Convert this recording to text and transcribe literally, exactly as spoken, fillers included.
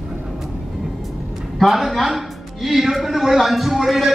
കാരണം ഞാൻ ഈ ഇരുപത്തിരണ്ട് കോടി അഞ്ചു കോടിയുടെ.